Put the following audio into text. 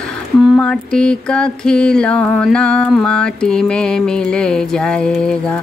माटी का खिलौना माटी में मिल जाएगा।